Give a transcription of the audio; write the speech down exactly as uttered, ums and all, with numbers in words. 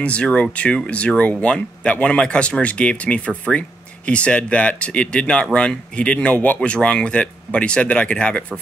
zero two zero one that one of my customers gave to me for free. He said that it did not run. He didn't know what was wrong with it, but he said that I could have it for